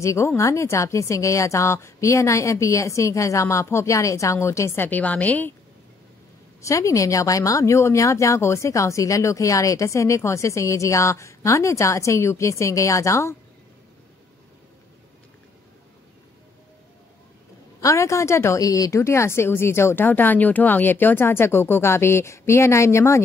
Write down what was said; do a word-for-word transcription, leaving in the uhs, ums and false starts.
ကြီးကို ကိုးနှစ်ကြာပြင်ဆင်ခဲ့ရကြောင်း B N I M P ရဲ့အစီရင်ခံစာမှာဖော်ပြတဲ့အကြောင်းကိုတင်ဆက်ပေးပါမယ်။ရှမ်းပြည်နယ်မြောက်ပိုင်းမှာမြို့အများပြားကိုစစ်ကောင်စီလက်လွတ်ခဲ့ရတဲ့တစ်ဆယ်နှစ်ခွန်စစ်စင်ရေးကြီးကကိုးနှစ်ကြာအချိန်ယူပြင်ဆင်ခဲ့ရကြောင်း အာရက္ခတပ်တော် A A ဒုတိယစစ်ဦးစီးချုပ်ဒေါက်တာညိုထွန်းအောင်ရဲ့ပြောကြားချက်ကိုကိုးကားပြီး B N I မြန်မာ